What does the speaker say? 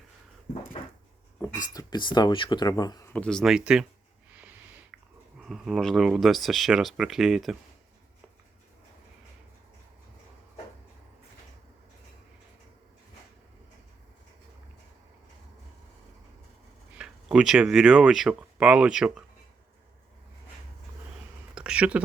Десь тут підставочку треба буде знайти. Можливо, вдасться ще раз приклеїти. Куча вірьовочок, палочок. Так що ти